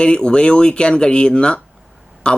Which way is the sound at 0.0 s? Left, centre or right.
Centre.